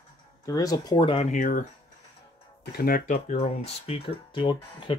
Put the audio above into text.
There is a port on here to connect up your own speaker, to hook